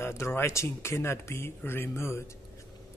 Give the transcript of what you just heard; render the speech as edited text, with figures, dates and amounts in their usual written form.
The writing cannot be removed.